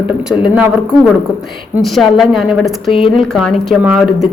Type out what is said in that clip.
ചൊല്ലുന്ന അവർക്കും കൊടുക്കും. ഇൻഷാ അല്ലാഹ് ഞാനിവിടെ സ്ക്രീനിൽ കാണിക്കാം ആ ഒരു.